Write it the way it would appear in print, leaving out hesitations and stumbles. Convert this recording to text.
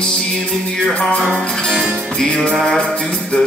See him into your heart. Daylight through the